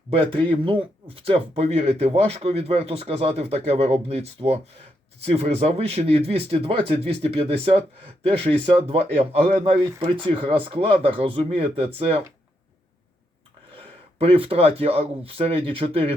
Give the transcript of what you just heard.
Б3. Ну, в це повірити важко, відверто сказати, в таке виробництво. Цифри завищені, і 220-250 Т-62М. Але навіть при цих розкладах, розумієте, це при втраті в середній 4.